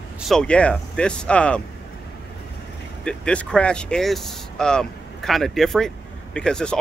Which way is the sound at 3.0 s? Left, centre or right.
Centre.